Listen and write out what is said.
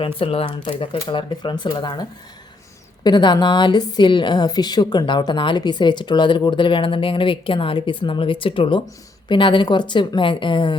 Difference ഉള്ളതാണ് കേട്ടോ. ഇതൊക്കെ കളർ ഡിഫറൻസ് ഉള്ളതാണ്. പിന്നെ ഇതാ 4 ഫിഷ് ഹുക്ക് ഉണ്ടാവും കേട്ടോ. 4 പീസ് വെച്ചിട്ടുള്ളൂ. അതിൽ കൂടുതൽ വേണമെന്നുണ്ടെങ്കിൽ അങ്ങനെ വെക്കാം. 4 പീസ് നമ്മൾ വെച്ചിട്ടുള്ളൂ. പിന്നെ അതിന് കുറച്ച്